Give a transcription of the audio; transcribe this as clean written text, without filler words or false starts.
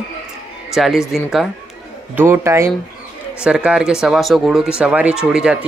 40 दिन का। 2 टाइम सरकार के 125 घोड़ों की सवारी छोड़ी जाती।